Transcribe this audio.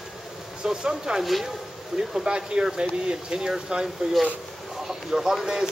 So sometime when you come back here, maybe in 10 years' time for your holidays.